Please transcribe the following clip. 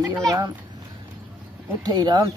यो राम, उठे ही राम।